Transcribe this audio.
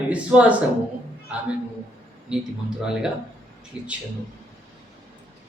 విశ్వాసము ఆమెను నీతిమంతురాలుగా తీర్చెను.